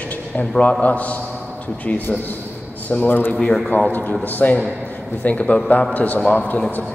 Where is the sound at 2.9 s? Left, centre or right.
Left.